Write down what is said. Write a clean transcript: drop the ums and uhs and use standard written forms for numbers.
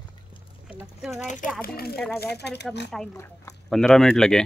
लग तो रहा है कि आधा घंटा लगा है, पर कम टाइम होता है। 15 मिनट लगे।